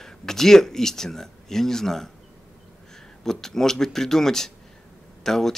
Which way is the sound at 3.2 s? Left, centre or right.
Centre.